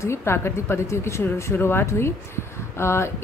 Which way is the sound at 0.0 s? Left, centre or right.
Left.